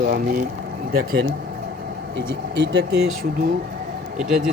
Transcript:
তো আমি দেখেন এই যে এইটাকে শুধু এটা যে।